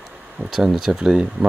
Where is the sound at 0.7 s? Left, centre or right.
Centre.